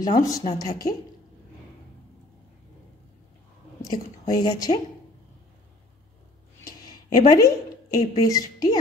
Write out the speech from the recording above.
Lumps না থাকে। দেখুন হয়ে গেছে। এবারে এই পেস্টটি